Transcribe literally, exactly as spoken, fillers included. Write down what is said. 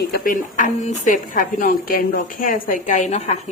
นี่ก็เป็นอันเสร็จค่ะพี่น้องแกงดอกแคใส่ไก่เนาะค่ะ